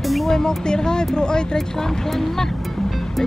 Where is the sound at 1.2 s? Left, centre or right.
Centre.